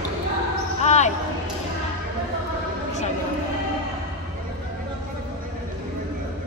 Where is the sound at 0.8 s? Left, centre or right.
Left.